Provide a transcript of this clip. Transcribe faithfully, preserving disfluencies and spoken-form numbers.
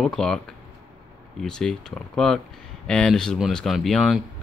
O'clock. You can see twelve o'clock, and this is when it's gonna be on.